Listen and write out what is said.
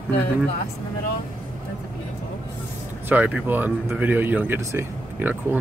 The glass in the middle. That's beautiful. Sorry, people on the video, you don't get to see. You're not cool.